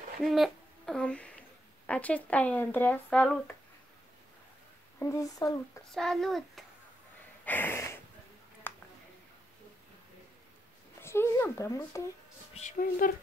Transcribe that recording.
Acesta e Andreea, salut! Am zis salut! Salut! Și n-am prea multe și mai doar.